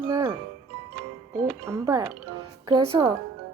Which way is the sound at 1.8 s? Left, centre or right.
Centre.